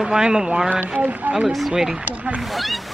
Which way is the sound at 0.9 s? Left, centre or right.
Right.